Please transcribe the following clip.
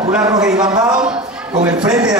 Popular Roger Iván Vado, con el Frente de